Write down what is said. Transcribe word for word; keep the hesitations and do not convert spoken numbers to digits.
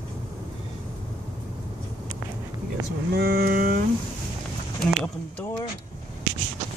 Got my mom. Let me open the door.